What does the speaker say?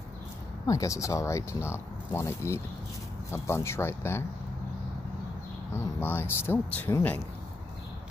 I guess it's alright to not want to eat a bunch right there. Oh my, still tuning.